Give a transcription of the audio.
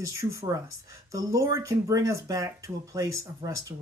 Is true for us. The Lord can bring us back to a place of restoration.